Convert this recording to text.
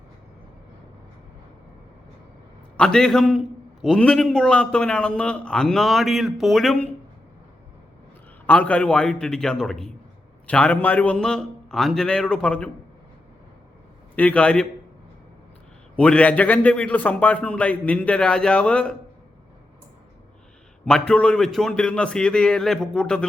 അദ്ദേഹം ഒന്നിനും കൊള്ളാത്തവനാണെന്ന് അങ്ങാടിയിൽ പോലും ആൾക്കാർ വായിട്ടടിക്കാൻ തുടങ്ങി. ചാരന്മാർ വന്ന് ആഞ്ജനേയരോട് പറഞ്ഞു ഈ കാര്യം. ഒരു രജകന്റെ വീട്ടിൽ സംഭാഷണം ഉണ്ടായി. നിന്റെ രാജാവ് മറ്റുള്ളവർ വെച്ചുകൊണ്ടിരുന്ന സീതയല്ലേ കൂട്ടത്തിൽ.